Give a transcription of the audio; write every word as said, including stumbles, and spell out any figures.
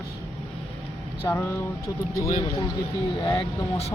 চারো চতুর্দিকে প্রকৃতি একদম।